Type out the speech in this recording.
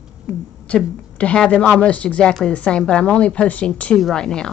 to have them almost exactly the same, but I'm only posting two right now.